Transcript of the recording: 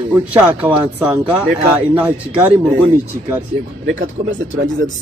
Unshaka wansanga inaha i Kigali, mu rugo ni i Kigali. Yego, reka dukomeze turangize.